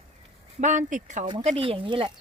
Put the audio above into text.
บ้านติดเขามันก็ดีอย่างนี้แหละ